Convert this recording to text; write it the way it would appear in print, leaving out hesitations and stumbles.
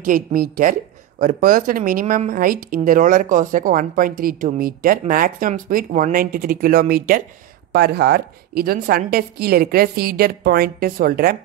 8 meter. ஒரு person minimum height இந்த roller கோஸ்டருக்கு 1.32 meter. Maximum speed 193 kilometer per hour. இது வந்து சண்டஸ்கியில் இருக்கிற சீடர் பாயிண்ட்டு சொல்கிறேன்.